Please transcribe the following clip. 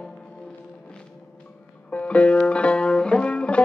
(no speech)